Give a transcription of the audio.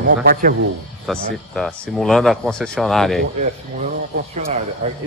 A maior parte é Volvo. Tá simulando a concessionária aí. É, simulando uma concessionária.